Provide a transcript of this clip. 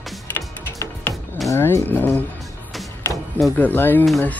All right, no good lighting. Let's